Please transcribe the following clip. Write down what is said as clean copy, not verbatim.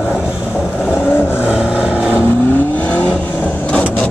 (no speech)